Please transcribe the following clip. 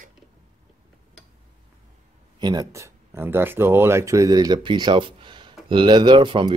in it. And that's the hole. Actually, there is a piece of leather from